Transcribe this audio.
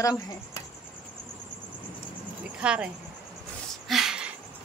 गरम है, दिखा रहे हैं।